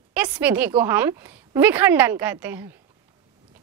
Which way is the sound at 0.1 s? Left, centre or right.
Centre.